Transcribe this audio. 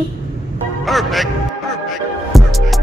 Perfect. Perfect.